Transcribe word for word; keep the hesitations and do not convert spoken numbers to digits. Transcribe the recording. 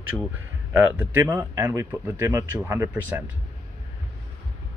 To uh, the dimmer, and we put the dimmer to hundred percent.